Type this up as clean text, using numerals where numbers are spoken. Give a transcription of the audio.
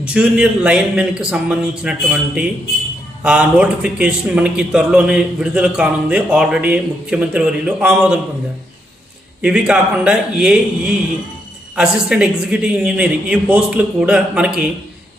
Junior లైన్మెన్కి సంబంధించినటువంటి ఆ notification మనకి త్వరలోనే విడుదల కానుంది. ఆల్రెడీ ముఖ్యమంత్రి వర్యులు ఆమోదం పొందారు. ఇవి కాకుండా AEE, assistant executive engineer, ఈ పోస్టులు కూడా మనకి.